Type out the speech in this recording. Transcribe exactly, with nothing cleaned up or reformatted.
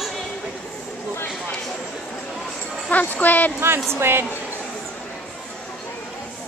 Come on, Squid. Come on, Squid.